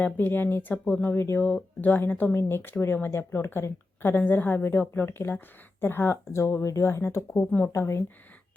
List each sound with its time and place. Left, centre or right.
0.0 s speech: left
1.0 s speech: left
1.5 s speech: centre; by 8.0 s left